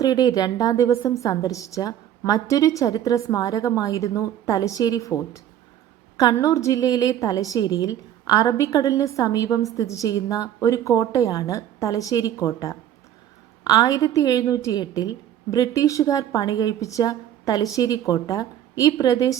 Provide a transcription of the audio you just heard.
യാത്രയുടെ രണ്ടാം ദിവസം സന്ദർശിച്ച മറ്റൊരു ചരിത്ര സ്മാരകമായിരുന്നു തലശ്ശേരി ഫോർട്ട്. കണ്ണൂർ ജില്ലയിലെ തലശ്ശേരിയിൽ അറബിക്കടലിന് സമീപം സ്ഥിതി ചെയ്യുന്ന ഒരു കോട്ടയാണ് തലശ്ശേരി കോട്ട. 1708-ൽ ബ്രിട്ടീഷുകാർ പണികഴിപ്പിച്ച തലശ്ശേരി കോട്ട ഈ പ്രദേശ.